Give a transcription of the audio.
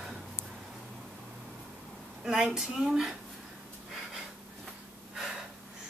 19.